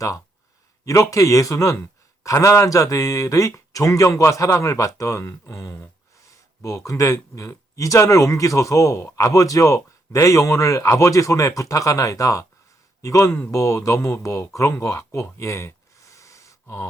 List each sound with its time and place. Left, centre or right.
0.9 s speech: left